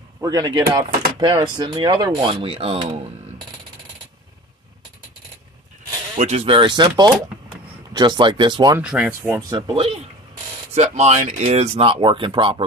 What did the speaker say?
We're going to get out for comparison the other one we own, which is very simple, just like this one, transform simply, except mine is not working properly.